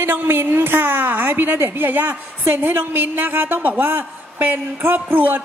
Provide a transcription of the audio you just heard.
น้องมิ้นค่ะ ให้พี่ณเดชน์พี่ยาย่าเซ็นให้น้องมิ้นนะคะ ต้องบอกว่าเป็นครอบครัว